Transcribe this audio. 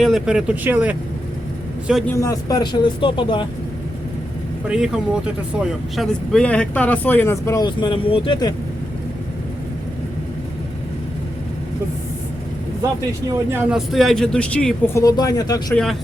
Переточили. Сьогодні у нас 1 листопада. Приїхав молотити сою. Ще десь біля гектара сої назбиралось в мене молотити. З завтрашнього дня у нас стоять вже дощі і похолодання, так що я